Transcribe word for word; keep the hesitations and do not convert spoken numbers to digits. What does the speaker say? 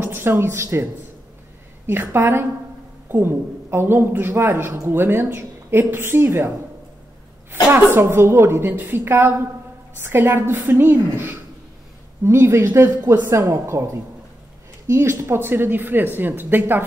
Construção existente. E reparem como, ao longo dos vários regulamentos, é possível, face ao valor identificado, se calhar definirmos níveis de adequação ao código. E isto pode ser a diferença entre deitar